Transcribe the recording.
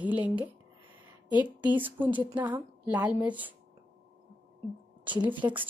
लेंगे। 1 टीस्पून जितना हम लाल मिर्च चिली फ्लेक्स।